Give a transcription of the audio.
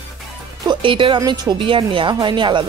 তো এইটার আমি ছবি আর নেওয়া হয়নি আলাদা।